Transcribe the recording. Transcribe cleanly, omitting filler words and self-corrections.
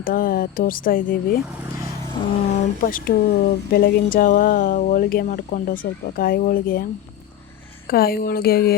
ಅಂತ ತೋರಿಸ್ತಾ ಇದ್ದೀವಿ. ಫಸ್ಟು ಬೆಳಗಿನ ಜಾವ ಹೋಳಿಗೆ ಮಾಡಿಕೊಂಡು ಸ್ವಲ್ಪ ಕಾಯಿ ಹೋಳಿಗೆ. ಕಾಯಿ ಹೋಳಿಗೆಗೆ.